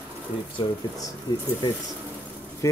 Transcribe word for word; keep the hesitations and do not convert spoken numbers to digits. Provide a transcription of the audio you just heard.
If, so if it's if it's.